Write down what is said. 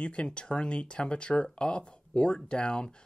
You can turn the temperature up or down.